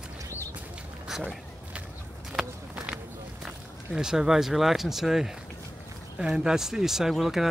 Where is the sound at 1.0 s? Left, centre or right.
Centre.